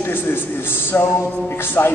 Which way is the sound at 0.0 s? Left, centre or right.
Left.